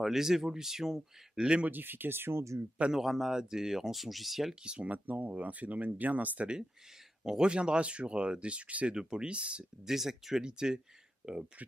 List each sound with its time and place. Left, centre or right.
0.0 s speech: centre
1.7 s speech: right
2.9 s speech: centre
4.6 s speech: right
7.2 s speech: centre
8.9 s speech: centre
9.8 s speech: centre